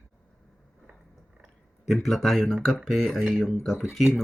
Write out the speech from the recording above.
Timpla tayo ng kape ay yung cappuccino.